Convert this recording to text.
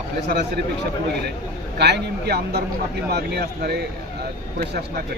आपल्या सरासरीपेक्षा पुढे गेले. काय नेमकी आमदार म्हणून आपली मागणी असणार आहे प्रशासनाकडे?